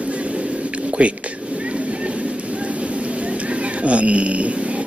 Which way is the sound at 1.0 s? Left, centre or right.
Right.